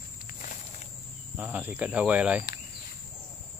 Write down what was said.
Nah, sikat dawai lai.